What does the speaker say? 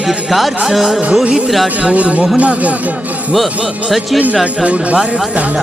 गीतकार छ रोहित राठोड मोहनागर व सचिन राठोड बारट तांडा।